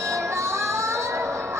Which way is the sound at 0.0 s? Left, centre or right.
Right.